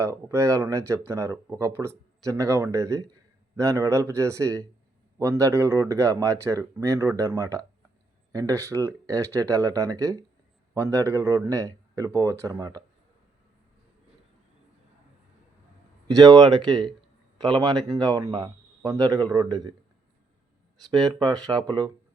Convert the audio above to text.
ఉపయోగాలు ఉన్నాయని చెప్తున్నారు. ఒకప్పుడు చిన్నగా ఉండేది, దాన్ని వెడల్పు చేసి 100 అడుగుల రోడ్డుగా మార్చారు. మెయిన్ రోడ్డు అనమాట. ఇండస్ట్రియల్ ఎస్టేట్ వెళ్ళటానికి 100 అడుగుల రోడ్డునే వెళ్ళిపోవచ్చు అనమాట. విజయవాడకి తలమానికంగా ఉన్న 100 అడుగుల రోడ్డు ఇది. స్పేర్ పార్ట్స్ షాపులు.